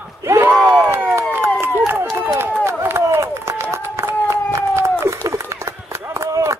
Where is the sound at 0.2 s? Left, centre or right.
Right.